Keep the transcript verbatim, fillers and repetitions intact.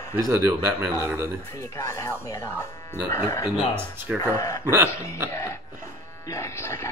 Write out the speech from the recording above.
He's got to deal with Batman later, doesn't he? So you can't help me at all. Isn't that, isn't that Scarecrow? Actually, uh, yes, I can.